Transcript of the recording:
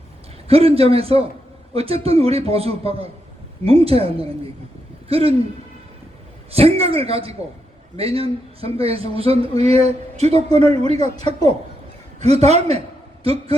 그런 점에서 어쨌든 우리 보수우파가 뭉쳐야 한다는 얘기. 그런 생각을 가지고 내년 선거에서 우선 의회 주도권을 우리가 찾고 그 다음에 더 큰.